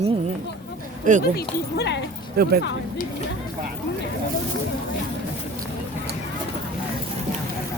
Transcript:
เออ กู เออ ไป